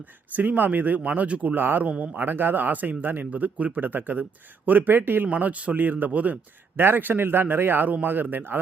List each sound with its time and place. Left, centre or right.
0.0 s speech: right